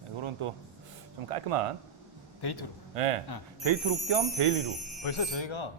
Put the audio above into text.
이런 또 좀 깔끔한 데이트룩. 네. 데이트룩 겸 데일리룩. 벌써 저희가